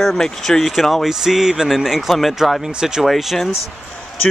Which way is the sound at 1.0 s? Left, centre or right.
Centre.